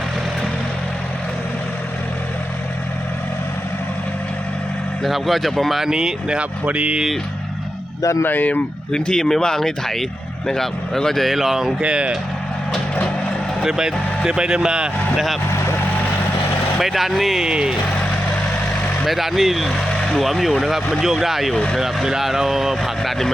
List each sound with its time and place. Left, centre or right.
5.0 s speech: centre
8.2 s speech: left
8.9 s speech: centre
11.8 s speech: centre
13.6 s speech: centre
16.8 s speech: centre
17.4 s speech: centre
19.0 s speech: centre